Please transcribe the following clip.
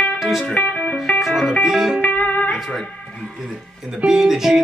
D string. So we're on the B, that's right, in the B, the G,